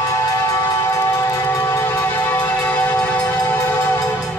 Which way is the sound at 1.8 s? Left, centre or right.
Left.